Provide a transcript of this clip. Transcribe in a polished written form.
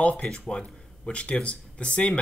All of page 1, which gives the same